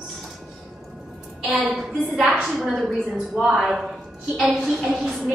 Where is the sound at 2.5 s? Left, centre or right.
Centre.